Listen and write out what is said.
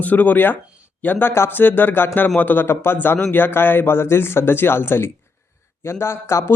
सुरू करूया. यंदा कापसाचे दर गाठणार महत्त्वाचा टप्पा, जाणून घ्या काय आहे बाजारातील सध्याची हालचाली. यंदा कापूस.